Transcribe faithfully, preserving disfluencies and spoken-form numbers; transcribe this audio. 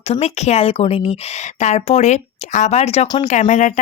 প্রথমে খেয়াল করিনি, তারপরে আবার যখন ক্যামেরাটা।